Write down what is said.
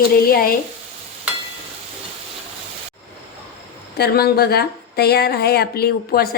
गेलेली आहे. तर मग बघा, तयार आहे आपली उपवासा.